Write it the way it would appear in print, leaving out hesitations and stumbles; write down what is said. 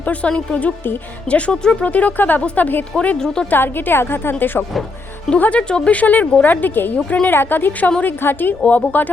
Hypersonic প্রযুক্তি, যা শত্রুর প্রতিরক্ষা ব্যবস্থা ভেদ করে দ্রুত টার্গেটে আঘাত হানতে সক্ষম। 2024 সালের গোড়ার দিকে ইউক্রেনের একাধিক সামরিক ঘাঁটি ও অবকাঠামো।